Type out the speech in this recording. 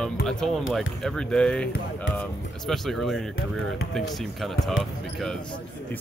I told him, like, every day, especially earlier in your career, things seem kind of tough because he's